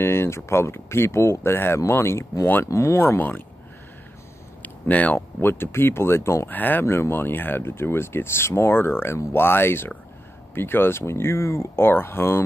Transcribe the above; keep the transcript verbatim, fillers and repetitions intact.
Republican people that have money want more money. Now, what the people that don't have no money have to do is get smarter and wiser. Because when you are home